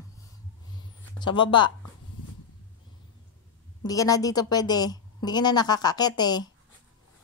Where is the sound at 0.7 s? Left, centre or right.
Centre.